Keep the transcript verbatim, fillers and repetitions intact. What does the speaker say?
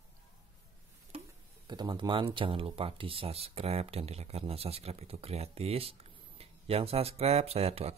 Oke teman-teman, jangan lupa di subscribe dan di like karena subscribe itu gratis. Yang subscribe saya doakan.